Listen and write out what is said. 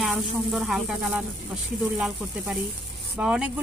আরো সুন্দর হালকা কালার বা সিঁদুর লাল করতে পারি, বা অনেকগুলো।